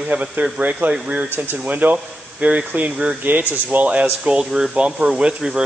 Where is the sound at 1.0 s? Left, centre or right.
Centre.